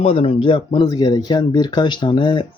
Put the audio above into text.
Önce yapmanız gereken birkaç tane